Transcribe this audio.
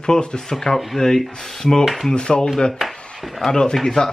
Supposed to suck out the smoke from the solder. I don't think it's that